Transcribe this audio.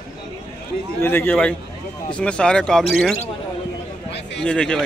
ये देखिए भाई, इसमें सारे काबली हैं। ये देखिए भाई।